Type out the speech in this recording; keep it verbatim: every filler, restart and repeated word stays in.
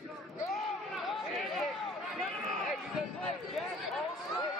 Hey, you got play, Jack.